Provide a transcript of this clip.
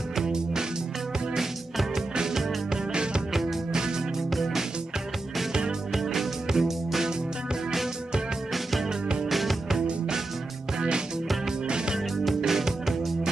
(no speech)